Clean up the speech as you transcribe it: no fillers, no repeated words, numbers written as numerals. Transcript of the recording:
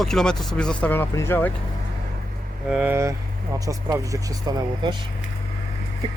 100 km sobie zostawiam na poniedziałek. A trzeba sprawdzić, jak się stanęło też. Pyk.